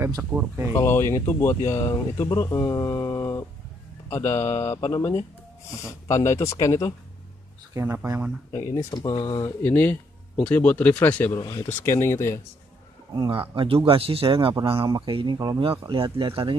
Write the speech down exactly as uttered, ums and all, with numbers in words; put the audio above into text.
M secure, oke. Kalau yang itu buat yang itu bro, eh, ada apa namanya? Apa? Tanda itu scan itu. Scan apa yang mana? Yang ini sama ini fungsinya buat refresh ya bro. Itu scanning itu ya. Enggak, enggak juga sih, saya nggak pernah pakai ini. Kalau misalnya lihat-lihat tandanya.